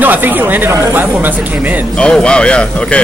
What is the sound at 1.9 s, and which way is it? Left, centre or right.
Speech, centre.